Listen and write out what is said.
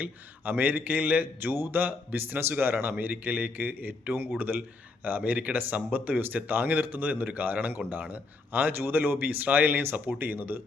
അമേരിക്കയിലെ ജൂത ബിസിനസ്സുകാരാണ് അമേരിക്കയിലേക്ക് ഏറ്റവും കൂടുതൽ അമേരിക്കയുടെ സമ്പത്ത് വ്യവസ്ഥയെ താങ്ങി നിർത്തുന്നത് എന്നൊരു കാരണം കൊണ്ടാണ് ആ ജൂത ലോബി ഇസ്രായേലിനെയും സപ്പോർട്ട് ചെയ്യുന്നത്.